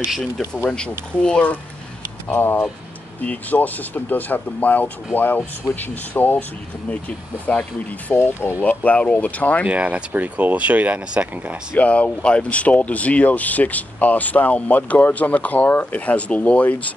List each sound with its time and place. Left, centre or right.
0.7 s speech: centre
8.2 s speech: left
8.6 s speech: centre
9.7 s speech: centre
11.7 s speech: centre